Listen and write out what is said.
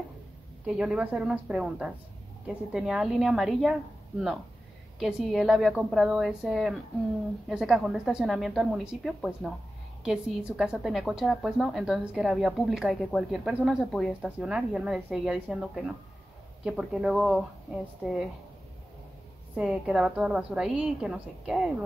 Que yo le iba a hacer unas preguntas. Que si tenía línea amarilla, no. Que si él había comprado ese cajón de estacionamiento al municipio, pues no. Que si su casa tenía cochera, pues no. Entonces que era vía pública y que cualquier persona se podía estacionar. Y él me seguía diciendo que no. Que porque luego se quedaba toda la basura ahí, que no sé qué.